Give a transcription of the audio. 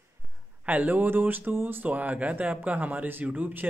Hello दोस्तों, स्वागत है आपका हमारे इस यूट्यूब चैनल।